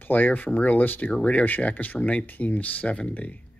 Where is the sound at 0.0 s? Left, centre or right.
Left.